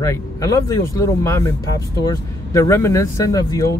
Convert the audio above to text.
Right. I love those little mom and pop stores. They're reminiscent of the old